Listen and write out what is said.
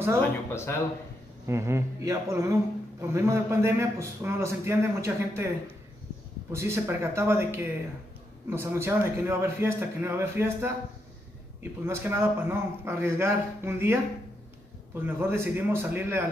El año pasado. Y ya por lo mismo de pandemia, pues uno los entiende, mucha gente pues sí se percataba de que nos anunciaban de que no iba a haber fiesta, que no iba a haber fiesta, y pues más que nada para no arriesgar un día, pues mejor decidimos salirle.